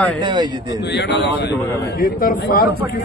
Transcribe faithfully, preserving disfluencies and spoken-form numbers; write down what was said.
नाही पाहिजे ते. हे तर फार चुकीचं.